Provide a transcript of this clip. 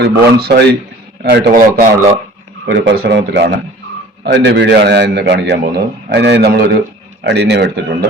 ഒരു ബോൺസായി ആയിട്ട് വളർത്താനുള്ള ഒരു പരിശ്രമത്തിലാണ്. അതിന്റെ വീഡിയോ ആണ് ഞാൻ ഇന്ന് കാണിക്കാൻ പോകുന്നത്. അതിനായി നമ്മളൊരു അഡീനിയം എടുത്തിട്ടുണ്ട്.